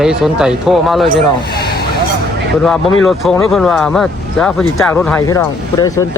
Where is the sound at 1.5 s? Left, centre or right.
Left.